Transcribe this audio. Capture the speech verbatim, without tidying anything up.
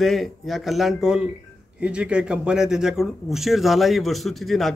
या कल्याण टोल ही जी काही कंपनी आहे त्यांच्याकडून उशीर झाला ही वस्तुस्थिती ना.